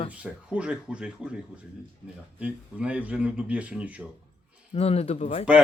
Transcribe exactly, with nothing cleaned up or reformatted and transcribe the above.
І все. Хуже, хуже, хуже, хуже. І ніяк. І в неї вже не доб'єшся нічого. Ну, не добивайте.